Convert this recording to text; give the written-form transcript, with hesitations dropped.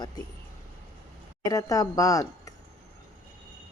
Khairatabad.